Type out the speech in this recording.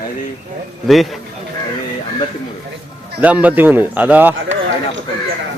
ഇത് 53. അതാ.